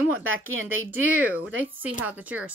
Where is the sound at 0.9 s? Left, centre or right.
Centre.